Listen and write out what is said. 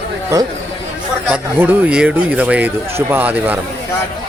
13/7/25 శుభ ఆదివారం.